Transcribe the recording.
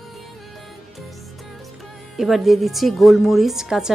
এবার দিয়ে দিচ্ছি গোলমরিচ, কাঁচা।